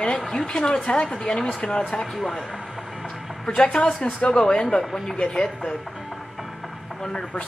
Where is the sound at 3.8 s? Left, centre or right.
Left.